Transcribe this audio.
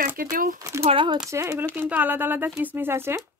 প্যাকেটেও ভরা হচ্ছে, এগুলো কিন্তু আলাদা আলাদা কিশমিশ আছে।